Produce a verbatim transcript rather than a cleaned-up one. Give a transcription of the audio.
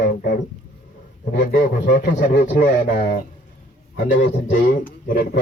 ఉంటాడు. ఎందుకంటే ఒక సోషల్ సర్వీస్లో ఆయన అన్వేషణ చేయి రెడ్.